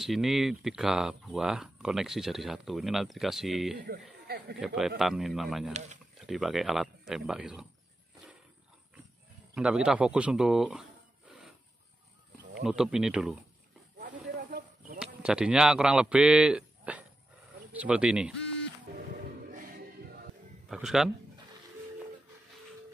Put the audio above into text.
Sini 3 buah koneksi jadi satu. Ini nanti dikasih kepretan ini namanya. Jadi pakai alat tembak gitu. Tapi kita fokus untuk nutup ini dulu. Jadinya kurang lebih seperti ini. Bagus kan?